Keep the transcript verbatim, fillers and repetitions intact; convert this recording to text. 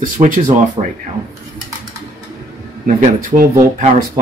The switch is off right now, and I've got a twelve volt power supply.